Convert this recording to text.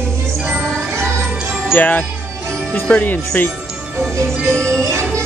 Yeah, he's pretty intrigued.